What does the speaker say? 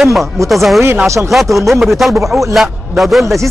هم متظاهرين عشان خاطر ان هم بيطالبوا بحقوق، لا ده دول.